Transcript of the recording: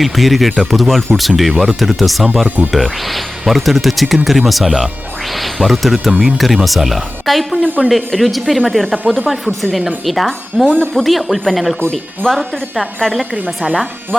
പേരുകേട്ട പൊതുവാൾ ഫുഡ്സിന്റെ വറുത്തെടുത്ത സാമ്പാർ കൂട്ട്, വറുത്തെടുത്ത ചിക്കൻ കറി മസാല, വറുത്തെടുത്ത മീൻ കറി മസാല. കൈപുണ്യം കൊണ്ട് രുചിപ്പെരുമ തീർത്ത പൊതുവാൾ ഫുഡ്സിൽ നിന്നും ഇതാ 3 പുതിയ ഉൽപ്പന്നങ്ങൾ കൂടി. വറുത്തെടുത്ത കടലക്കറി മസാല.